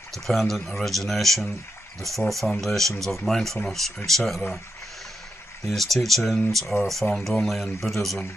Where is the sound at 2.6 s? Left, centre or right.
Centre.